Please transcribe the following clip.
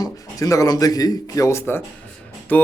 চিন্তা করলাম দেখি কি অবস্থা। তো।